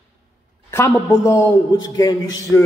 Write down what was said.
Comment below which game you should